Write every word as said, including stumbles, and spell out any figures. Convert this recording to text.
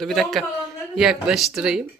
Bir dakika yaklaştırayım.